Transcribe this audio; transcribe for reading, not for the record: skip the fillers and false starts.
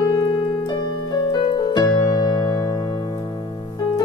(no speech)